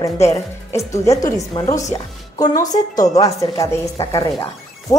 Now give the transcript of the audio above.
Aprender, estudia turismo en Rusia. Conoce todo acerca de esta carrera.